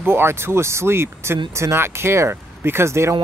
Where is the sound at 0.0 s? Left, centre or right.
Right.